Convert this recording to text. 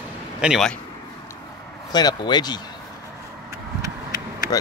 Anyway, clean up a wedgie.